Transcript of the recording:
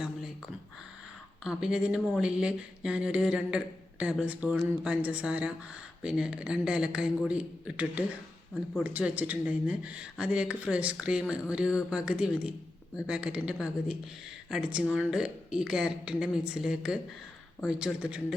അസ്സലാമു അലൈക്കും. പിന്നെ ഇതിന്റെ മുകളിൽ ഞാനൊരു 2 ടേബിൾ സ്പൂൺ പഞ്ചസാര, പിന്നെ 2 ഏലക്കായും കൂടി ഇട്ടിട്ട് ഒന്ന് പൊടിച്ച് വെച്ചിട്ടുണ്ടായിരുന്നു. അതിലേക്ക് ഫ്രഷ് ക്രീം ഒരു പകുതി മതി, ഒരു പാക്കറ്റിന്റെ പകുതി അടിച്ചും കൊണ്ട് ഈ ക്യാരറ്റിന്റെ മിക്സിലേക്ക് ഒഴിച്ചു കൊടുത്തിട്ടുണ്ട്.